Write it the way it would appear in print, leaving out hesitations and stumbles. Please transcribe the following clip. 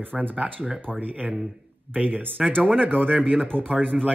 Friend's bachelorette party in Vegas. And I don't want to go there and be in the pool parties and be like,